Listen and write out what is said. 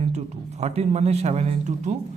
Into 2, 14 মানে 7 into 2।